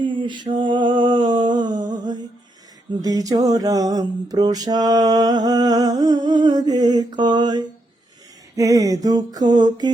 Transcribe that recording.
সয়? দ্বিজরাম প্রসাদে কয়, এ দুঃখ কি।